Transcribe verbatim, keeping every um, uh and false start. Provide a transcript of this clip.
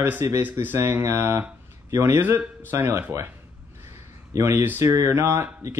Privacy, basically saying, uh, if you wanna use it, sign your life away. You wanna use Siri or not, you can.